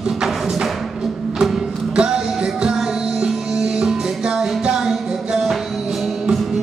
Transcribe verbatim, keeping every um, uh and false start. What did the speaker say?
Cae, que cae, que cae, cae, que cae.